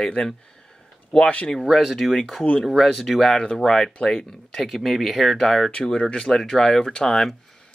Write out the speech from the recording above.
Then wash any residue, any coolant residue out of the ride plate and take it maybe a hair dryer to it or just let it dry over time.